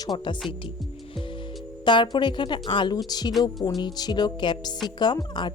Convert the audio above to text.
6টা সিটি। তারপর এখানে আলু ছিল, পনির ছিল, ক্যাপসিকাম আর